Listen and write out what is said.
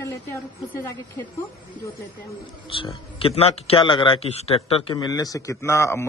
लेते हैं और खुद से जाके खेत को जोत लेते हैं हम लोग। अच्छा, कितना क्या लग रहा है कि इस ट्रैक्टर के मिलने से कितना?